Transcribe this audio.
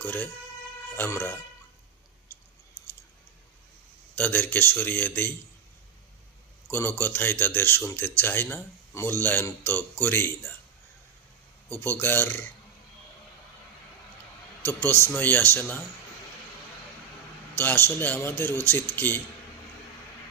করে আমরা তাদেরকে সরিয়ে দেই, কোনো কথাই তাদের শুনতে চাই না, মূল্যায়ন তো করিই না। উপকার তো প্রশ্নই আসে না। তো আসলে আমাদের উচিত কি?